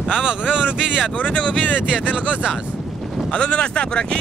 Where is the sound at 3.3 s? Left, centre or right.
Left.